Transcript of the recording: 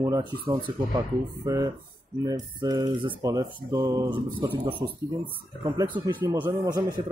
Cisnących chłopaków w zespole, żeby wskoczyć do szóstki, więc kompleksów mieć nie możemy, możemy się